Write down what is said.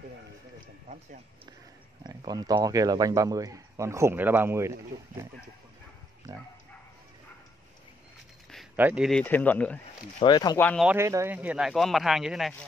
Đấy, con to kia là vanh 30, con khủng đấy là 30 đấy. Đấy. Đấy, đi thêm đoạn nữa. Rồi tham quan ngó thế đấy, hiện tại có mặt hàng như thế này.